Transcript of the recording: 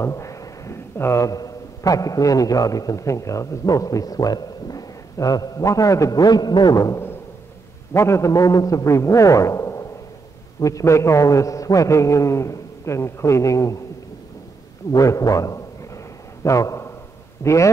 On. Practically any job you can think of is mostly sweat. What are the great moments? What are the moments of reward which make all this sweating and cleaning worthwhile? Now, the